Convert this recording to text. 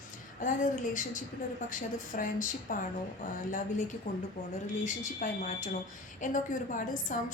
അതായത് റിലേഷൻഷിപ്പിലൊരു പക്ഷേ അത് ഫ്രണ്ട്ഷിപ്പാണോ, ലവിലേക്ക് കൊണ്ടുപോകണോ, റിലേഷൻഷിപ്പായി മാറ്റണോ എന്നൊക്കെ ഒരുപാട്.